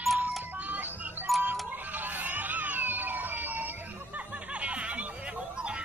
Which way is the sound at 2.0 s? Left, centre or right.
Right.